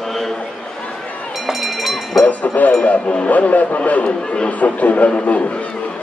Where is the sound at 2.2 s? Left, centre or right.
Left.